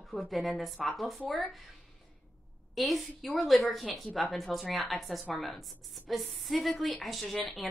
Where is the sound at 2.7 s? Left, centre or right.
Centre.